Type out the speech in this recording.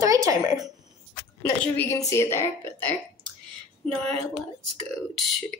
The right timer. Not sure if you can see it there, but there. Now let's go to.